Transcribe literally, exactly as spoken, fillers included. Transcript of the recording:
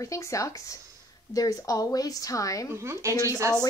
Everything sucks. There's always time. Mm-hmm. And, and there's Jesus. Always